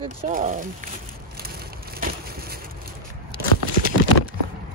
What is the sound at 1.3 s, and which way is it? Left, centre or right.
Vehicle, right.